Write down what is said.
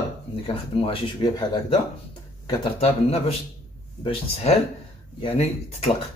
ملي كنخدموها شي شوية بحال هكذا كترطاب لنا باش تسهل يعني تطلق.